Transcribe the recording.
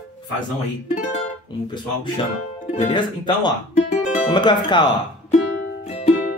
Fazão aí, como o pessoal chama. Beleza? Então, ó, como é que vai ficar, ó?